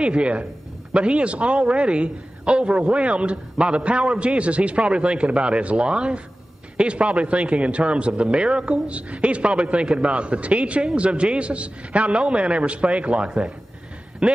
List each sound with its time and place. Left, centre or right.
0.0 s a man's voice: right